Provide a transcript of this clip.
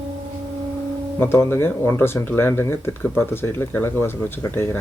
மொத்தம் வந்துங்க 1.5 சென்ட் லேண்டுங்க. தெற்கு பார்த்த சைடில் கிழக்கு வாசல் வச்சு கட்டிக்கிறாங்க.